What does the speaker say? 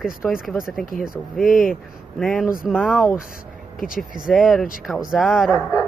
Questões que você tem que resolver, né? Nos maus que te fizeram, te causaram.